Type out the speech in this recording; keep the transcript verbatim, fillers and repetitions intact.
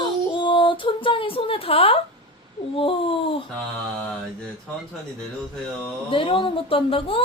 우와, 천장이 손에 다? 우와. 자, 이제 천천히 내려오세요. 내려오는 것도 한다고?